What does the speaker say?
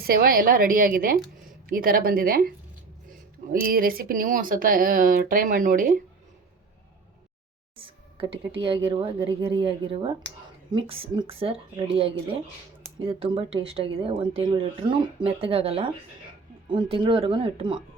ಸೇವ ಎಲ್ಲ ರೆಡಿಯಾಗಿದೆ. ಈ ಥರ ಬಂದಿದೆ. ಈ ರೆಸಿಪಿ ನೀವು ಒಂದ್ಸತ ಟ್ರೈ ಮಾಡಿ ನೋಡಿ. ಕಟಿ ಕಟಿಯಾಗಿರುವ, ಗರಿ ಗರಿಯಾಗಿರುವ ಮಿಕ್ಸರ್ ರೆಡಿಯಾಗಿದೆ. ಇದು ತುಂಬ ಟೇಸ್ಟಾಗಿದೆ. ಒಂದು ತಿಂಗಳು ಇಟ್ಟರು ಮೆತ್ತಗಾಗಲ್ಲ. ಒಂದು ತಿಂಗಳವರೆಗೂ ಇಟ್ಟು.